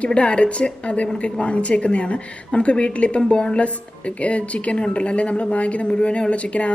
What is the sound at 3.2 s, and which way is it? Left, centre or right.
A woman's voice, left.